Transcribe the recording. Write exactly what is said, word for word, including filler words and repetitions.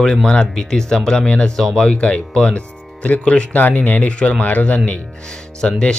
मनात भीती, संभ्रम येणं स्वाभाविक आहे. पण श्रीकृष्ण आणि ज्ञानेश्वर महाराजांनी संदेश.